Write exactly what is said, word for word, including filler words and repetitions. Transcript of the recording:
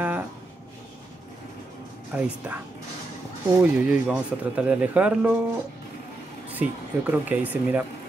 Ahí está. Uy, uy, uy, vamos a tratar de alejarlo. Sí, yo creo que ahí se mira.